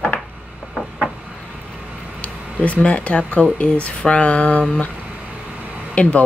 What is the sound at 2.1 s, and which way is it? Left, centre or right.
Speech, left.